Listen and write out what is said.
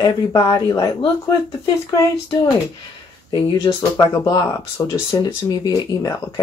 everybody, like, look what the fifth grade's doing, then you just look like a blob. So just send it to me via email, okay?